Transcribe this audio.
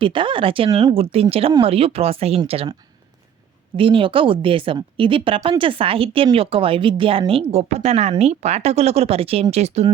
రచనలను గుర్తించడం మరియు ప్రోత్సహించడం దీని యొక్క ఉద్దేశం. ఇది ప్రపంచ సాహిత్యం యొక్క వైవిధ్యాన్ని, గొప్పతనాన్ని పాఠకులకు పరిచయం చేస్తుంది.